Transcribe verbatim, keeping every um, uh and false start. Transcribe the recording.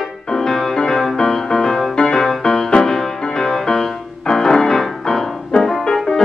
(no speech)